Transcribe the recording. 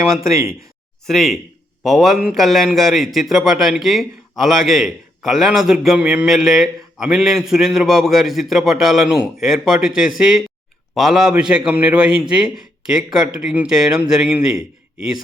ముఖ్యమంత్రి శ్రీ పవన్ కళ్యాణ్ గారి చిత్రపటానికి, అలాగే కళ్యాణదుర్గం ఎమ్మెల్యే అమిలినేని సురేంద్రబాబు గారి చిత్రపటాలను ఏర్పాటు చేసి పాలాభిషేకం నిర్వహించి కేక్ కటింగ్ చేయడం జరిగింది. ఈ